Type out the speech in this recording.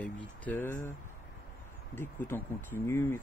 8 heures d'écoute en continu, mais.